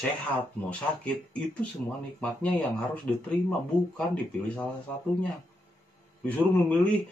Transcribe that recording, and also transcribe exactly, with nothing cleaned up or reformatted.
Sehat, mau sakit, itu semua nikmatnya yang harus diterima, bukan dipilih salah satunya. Disuruh memilih.